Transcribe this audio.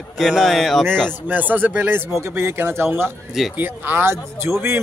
कहना है आपका? मैं सबसे पहले इस मौके पे ये कहना चाहूँगा जी कि आज जो भी।